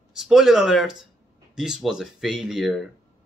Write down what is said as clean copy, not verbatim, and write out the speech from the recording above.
Spoiler alert, this was a failure.